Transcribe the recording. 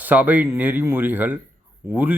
சபை நெறிமுறைகள்.